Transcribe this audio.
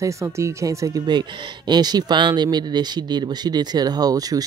Say something, you can't take it back. And she finally admitted that she did it, but she didn't tell the whole truth.